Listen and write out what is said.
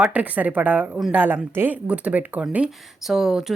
వాటర్కి సరిపడా ఉండాలంతే, గుర్తుపెట్టుకోండి. సో.